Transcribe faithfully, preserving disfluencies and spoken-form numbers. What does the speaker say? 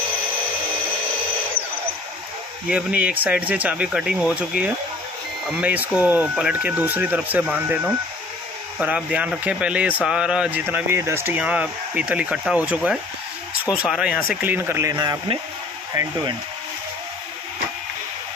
ये अपनी एक साइड से चाबी कटिंग हो चुकी है। अब मैं इसको पलट के दूसरी तरफ से बांध देता हूँ। पर आप ध्यान रखें, पहले ये सारा जितना भी डस्ट यहाँ पीतल इकट्ठा हो चुका है इसको सारा यहाँ से क्लीन कर लेना है आपने, and to and.